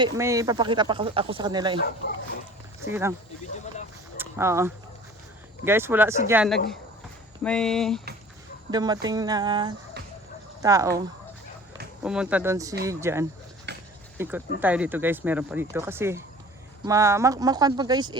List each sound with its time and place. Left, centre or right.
0.0 s speech: centre
2.0 s speech: left
2.8 s speech: centre
3.4 s speech: left
4.2 s speech: centre
8.7 s speech: centre
12.0 s speech: centre
13.7 s a sound: right
14.2 s speech: centre